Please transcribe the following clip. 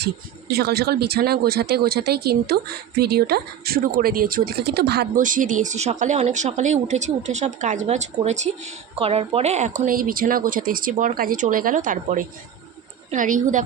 তো সকাল সকাল বিছানা গোছাতে গোছাতেই কিন্তু ভিডিওটা শুরু করে দিয়েছি। ওদিকে কিন্তু ভাত বসিয়ে দিয়েছি। সকালে অনেক সকালেই উঠেছি, উঠে সব কাজ বাজ করেছি, করার পরে এখন এই বিছানা গোছাতে এসেছি। বর কাজে চলে গেল তারপরে। আর রিহু দেখো।